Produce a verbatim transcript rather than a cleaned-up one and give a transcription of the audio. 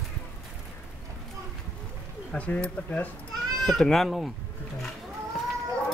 Kasih pedas. Sedengan, Om. Pedas.